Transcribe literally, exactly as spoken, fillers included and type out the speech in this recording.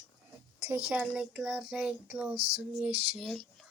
Tekerlekler renkli olsun, yeşil.